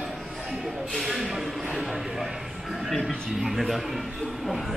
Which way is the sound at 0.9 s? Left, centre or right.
Centre.